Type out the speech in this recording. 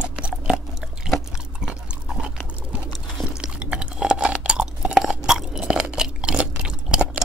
(no speech)